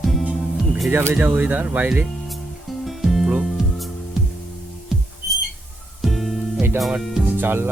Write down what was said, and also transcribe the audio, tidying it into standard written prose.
ভেজা ভেজা ওয়েদার বাইরে পুরো। এটা আমার জানলা।